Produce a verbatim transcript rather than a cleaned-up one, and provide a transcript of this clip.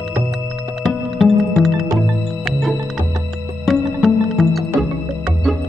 (no speech)